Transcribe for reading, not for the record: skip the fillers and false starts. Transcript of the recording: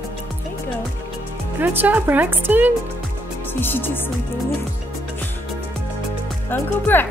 There you go. Good job, Braxton. See, she's just sleeping. Uncle Braxton.